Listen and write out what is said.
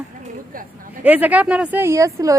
এই জায়গায় আপনার হচ্ছে ইয়ে ছিল।